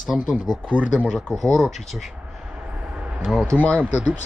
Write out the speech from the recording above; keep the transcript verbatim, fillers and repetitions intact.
Stamtąd, bo kurde, może jako choro czy coś. No, tu mają te dupsy.